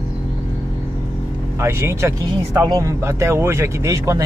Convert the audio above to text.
A gente aqui instalou até hoje, aqui desde quando a